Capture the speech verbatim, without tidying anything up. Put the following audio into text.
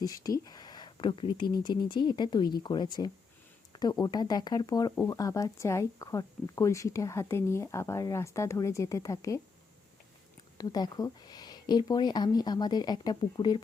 সৃষ্টি, প্রকৃতি নিজে নিজেই এটা তৈরি করেছে। তো ওটা দেখার পর ও আবার যায় কলসিটা হাতে নিয়ে আবার রাস্তা ধরে যেতে থাকে। তো দেখো, এরপরে আমি আমাদের একটা পুকুরের।